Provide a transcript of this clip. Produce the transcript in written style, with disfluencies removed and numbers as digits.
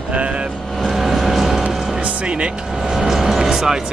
It's scenic, exciting.